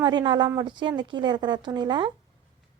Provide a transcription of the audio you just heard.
மாதிரி நல்லா மடித்து அந்த கீழே இருக்கிற துணியில்.